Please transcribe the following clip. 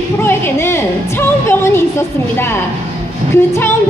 프로에게는 차움병원이 있었습니다. 그 차움